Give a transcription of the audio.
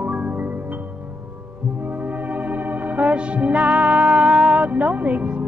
Hush now, don't.